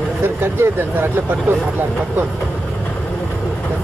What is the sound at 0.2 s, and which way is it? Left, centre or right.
Speech, right.